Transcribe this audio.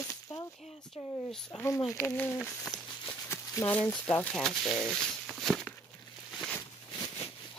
Spellcasters. Oh my goodness. Modern Spellcasters.